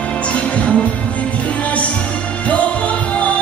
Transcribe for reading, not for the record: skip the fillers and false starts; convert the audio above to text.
一口的疼是孤单。